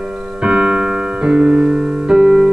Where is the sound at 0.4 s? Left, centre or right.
Centre.